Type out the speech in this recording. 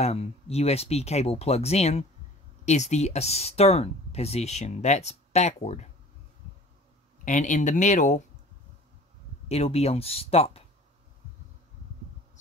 USB cable plugs in is the astern position. That's backward. And in the middle, it'll be on stop.